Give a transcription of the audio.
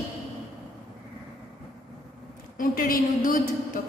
ઊંટડીનું દૂધ તો.